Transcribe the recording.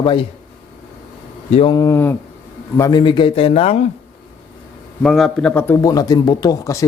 Bay. Yung mamimigay tayo ng mga pinapatubo natin buto kasi.